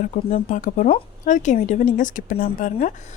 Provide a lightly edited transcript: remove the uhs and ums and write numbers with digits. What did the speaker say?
குழம்பு தான் பார்க்க போகிறோம். அதுக்கு என் வீடியோவை நீங்கள் ஸ்கிப் பண்ணாமல் பாருங்கள்.